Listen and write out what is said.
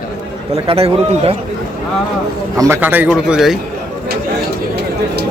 তাহলে কাটাই গরু কোনটা? আমরা কাটাই গরু তো যাই।